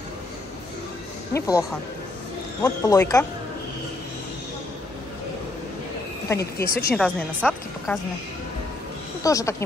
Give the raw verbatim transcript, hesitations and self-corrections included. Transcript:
Неплохо. Вот плойка. Вот они тут есть очень разные насадки показаны. Ну, тоже так.